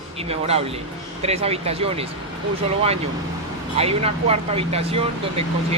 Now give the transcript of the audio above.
Inmejorable. Tres habitaciones, un solo baño. Hay una cuarta habitación donde considero.